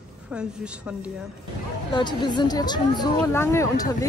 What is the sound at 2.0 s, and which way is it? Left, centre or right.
Speech, centre.